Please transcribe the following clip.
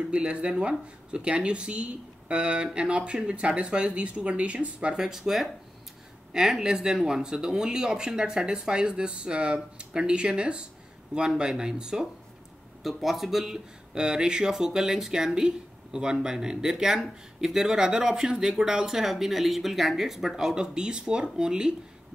Be less than 1. So can you see an option which satisfies these two conditions, perfect square and less than 1? So the only option that satisfies this condition is 1 by 9. So the possible ratio of focal lengths can be 1 by 9. There can, if there were other options, they could also have been eligible candidates, but out of these four, only